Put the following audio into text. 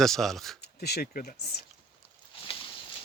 Sağlık. Teşekkür ederiz.